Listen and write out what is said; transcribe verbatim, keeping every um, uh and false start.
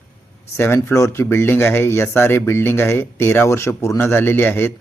सेवन फ्लोअरची building आहे. S R A building आहे. तेरा वर्ष पूर्ण झालेली आहेत.